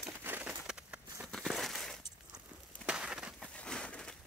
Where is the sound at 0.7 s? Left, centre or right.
Centre.